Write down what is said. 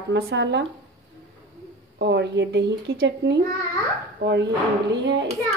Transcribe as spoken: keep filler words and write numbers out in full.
मसाला और ये दही की चटनी और ये इमली है।